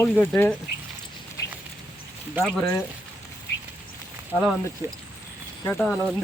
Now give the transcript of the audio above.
Colgate, Dabur அதெல்லாம் வந்துச்சு. கேட்டால் அதில் வந்து.